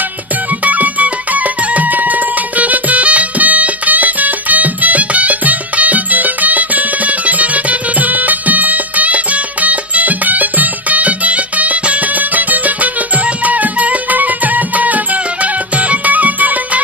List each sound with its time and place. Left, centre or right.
0.7 s music: right